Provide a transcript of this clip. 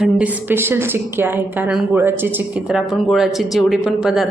थंडी स्पेशल चिक्की आहे, कारण गुळाची चिक्की तर आपण गुळाचे जेवढे पण पदार्थ.